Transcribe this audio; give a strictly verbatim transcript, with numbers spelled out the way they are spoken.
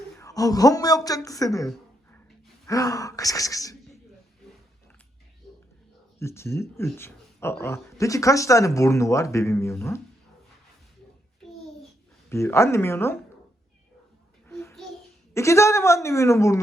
Aa, ham mı yapacaktı seni? Kaç kaç kaç. İki, üç. Aa. Peki kaç tane burnu var Baby Mio'nun? Bir. Bir. Anne Mio'nun? İki. İki tane mi anne Mio'nun burnu?